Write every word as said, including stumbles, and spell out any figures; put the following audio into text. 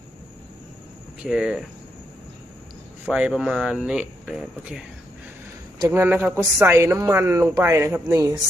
โอเค ไฟประมาณนี้นะครับโอเค จากนั้นนะครับก็ใส่น้ำมันลงไปนะครับนี่